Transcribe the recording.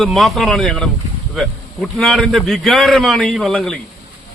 മാത്രമാണ് ഞങ്ങളുടെ കുട്ടനാടിന്റെ വികാരമാണ് ഈ വള്ളംകളി.